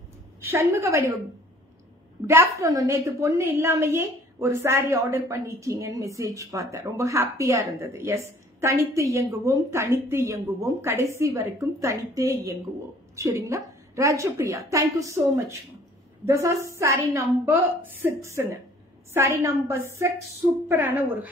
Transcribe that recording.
Shanmuga Vadivu, good afternoon. நேத்து பொண்ணு இல்லாமையே ஒரு சாரி ஆர்டர் பண்ணிட்டீங்கன்னு மெசேஜ் பார்த்தேன், ரொம்ப ஹாப்பியா இருந்தது. எஸ், தனித்து இயங்குவோம், தனித்து இயங்குவோம், கடைசி வரைக்கும் தனித்தே இயங்குவோம். சரிங்களா? Rajapriya, thank you so much. This is saree number 6ங்க. Sorry number 6 சூப்பரான ஒரு